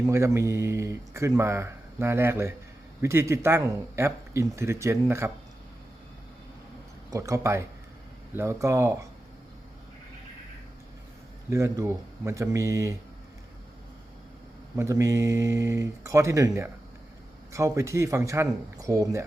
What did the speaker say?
มันก็จะมีขึ้นมาหน้าแรกเลย วิธีติดตั้งแอป Intelligent นะครับ กดเข้าไป แล้วก็ เลื่อนดูมันจะมีข้อที่ 1 เนี่ย เข้าไปที่ฟังก์ชัน Chrome เนี่ย